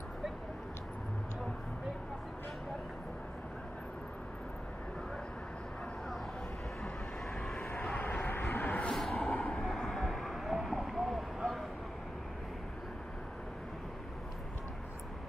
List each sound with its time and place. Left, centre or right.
7.3 s vehicle: centre
8.2 s vehicle: left
8.5 s a sound: left
8.9 s vehicle: centre